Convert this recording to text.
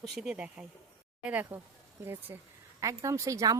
খুশি দিয়ে দেখাই। এই দেখো উঠেছে একদম সেই জাম।